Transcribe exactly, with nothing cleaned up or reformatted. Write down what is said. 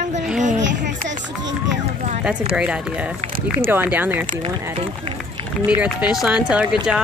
I'm gonna go get her so she can get her water. That's a great idea. You can go on down there if you want, Addie. Meet her at the finish line, tell her good job.